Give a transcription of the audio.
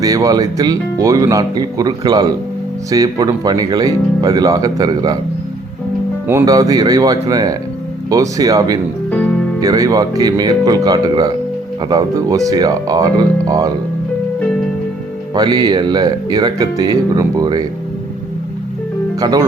தேவாலயத்தில் ஓய்வு நாட்களில் குருக்களால் செய்யப்படும் பணிகளை பதிலாக தருகிறார். மூன்றாவது, இறைவாக்கின ஓசியாவின் இறைவாக்கை மேற்கோள் காட்டுகிறார். அதாவது ஓசியா 6:6, பலியை அல்ல இரக்கத்தையே விரும்புகிறேன். கடவுள்.